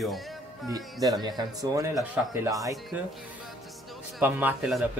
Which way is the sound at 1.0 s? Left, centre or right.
Centre.